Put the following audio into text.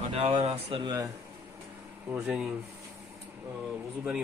A dále následuje uložení ozubeného.